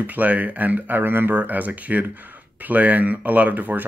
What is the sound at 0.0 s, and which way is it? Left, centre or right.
Speech, right.